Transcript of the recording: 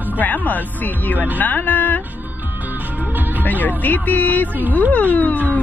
Grandma see you and Nana and your titis. Ooh.